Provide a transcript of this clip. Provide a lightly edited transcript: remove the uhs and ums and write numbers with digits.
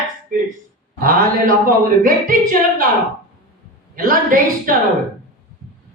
Spirits. ஹல்லேலூயா. அப்ப அவர் வெற்றி சிறந்தாராம். எல்லாம் ஜெயிச்சிட்டார் அவர்.